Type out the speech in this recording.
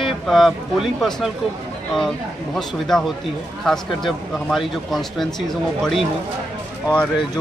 Polling personal को बहुत सुविधा होती है, खासकर जब हमारी जो कॉन्स्टिट्यूएंसीज हों वो बड़ी हों और जो।